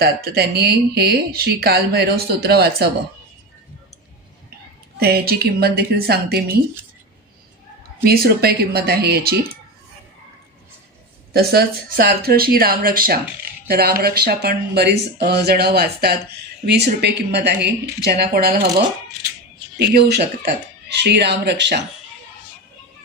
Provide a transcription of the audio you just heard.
तर त्यांनी हे श्री कालभैरव स्तोत्र वाचावं. तर याची किंमत देखील सांगते मी, 20 रुपये किंमत आहे याची. तसंच सार्थ श्री रामरक्षा, तर रामरक्षा पण बरीच जणं वाचतात. 20 रुपये किंमत आहे. ज्यांना कोणाला हवं ते घेऊ शकतात श्री रामरक्षा.